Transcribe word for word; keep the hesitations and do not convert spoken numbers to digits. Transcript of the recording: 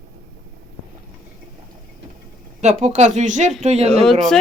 Да, показуй жир, то я не брала.